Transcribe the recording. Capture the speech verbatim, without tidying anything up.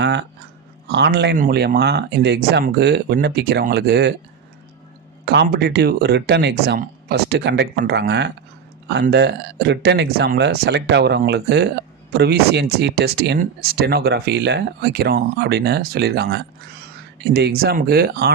Online மூலியமாக இந்த எக்ஸாமுக்கு விண்ணப்பிக்கிறவங்களுக்கு competitive written exam first conduct பண்ணுறாங்க. அந்த ரிட்டன் எக்ஸாமில் செலக்ட் ஆகிறவங்களுக்கு ப்ரொஃபிஷியன்சி டெஸ்ட் இன் ஸ்டெனோகிராஃபியில் வைக்கிறோம் அப்படின்னு சொல்லியிருக்காங்க. இந்த எக்ஸாமுக்கு.